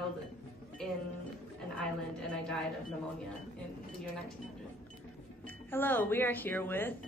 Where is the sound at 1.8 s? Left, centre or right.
Centre.